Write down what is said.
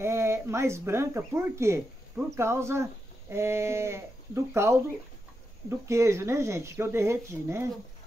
Mais branca, por quê? Por causa do caldo do queijo, né, gente? Que eu derreti, né?